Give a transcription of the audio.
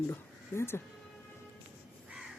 ঠিক আছে।